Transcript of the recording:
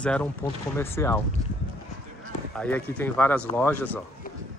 Era um ponto comercial. Aí aqui tem várias lojas, ó.